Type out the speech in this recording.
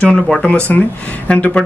లో బాటమ్ వస్తుంది. అండ్ దుపట్టా.